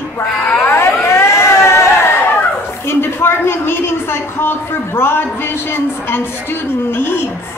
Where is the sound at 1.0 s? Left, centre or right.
Left.